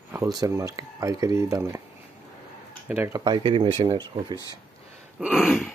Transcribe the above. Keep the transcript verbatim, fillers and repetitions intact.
Wholesale market, পাইকারি দামে। এটা একটা পাইকারি মেশিনের অফিস।